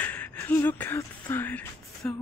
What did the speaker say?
Look outside, it's so